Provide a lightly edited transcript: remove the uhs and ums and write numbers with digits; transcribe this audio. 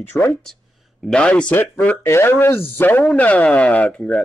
Detroit. Nice hit for Arizona. Congrats.